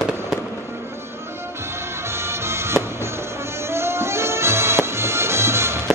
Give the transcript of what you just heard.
(no speech)